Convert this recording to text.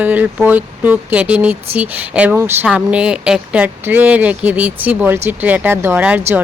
অল্প একটু কেটে নিচ্ছি এবং সামনে একটা ট্রে রেখে দিচ্ছি, বলছি ট্রেটা ধরার জন্য।